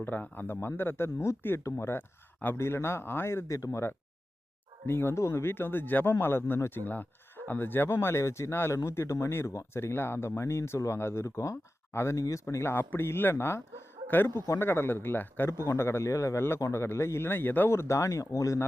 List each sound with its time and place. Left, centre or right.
0.0 s speech: left